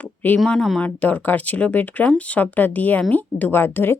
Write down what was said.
পরিমাণ আমার দরকার ছিল ব্রেড ক্রাম্বস সবটা দিয়ে আমি দুবার ধরে।